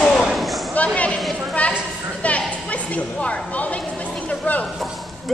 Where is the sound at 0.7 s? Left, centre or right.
Centre.